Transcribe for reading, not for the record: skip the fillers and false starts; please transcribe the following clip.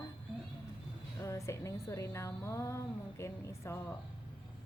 Sik ning Suriname mungkin iso.